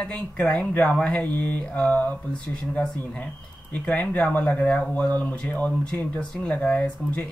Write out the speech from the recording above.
कहीं crime drama है ये, पुलिस स्टेशन का सीन है, ये क्राइम ड्रामा लग रहा है ओवरऑल मुझे, और मुझे इंटरेस्टिंग लगा है इसको, मुझे।